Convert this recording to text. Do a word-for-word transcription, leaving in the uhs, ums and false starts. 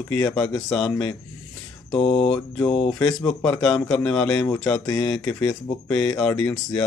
चुकी है पाकिस्तान में। तो जो फेसबुक पर काम करने वाले हैं, वो चाहते हैं कि फेसबुक पे ऑडियंस ज़्यादा।